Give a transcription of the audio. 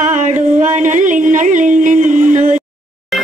പാടുവാനുള്ളിനുള്ളിൽ നിന്നൊരു.